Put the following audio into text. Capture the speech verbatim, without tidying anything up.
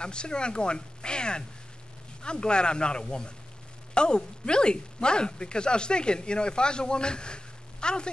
I'm sitting around going, man, I'm glad I'm not a woman. Oh, really? Why? Yeah, because I was thinking, you know, if I was a woman, I don't think.